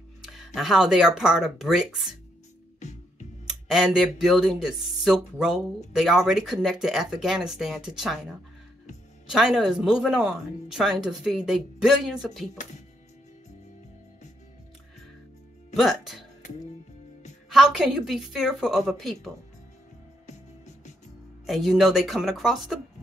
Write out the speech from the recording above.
And how they are part of BRICS. And they're building the Silk Road. They already connected Afghanistan to China. China is moving on, trying to feed their billions of people. But how can you be fearful of a people and you know they coming across the